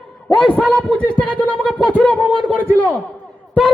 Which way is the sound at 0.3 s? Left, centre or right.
Centre.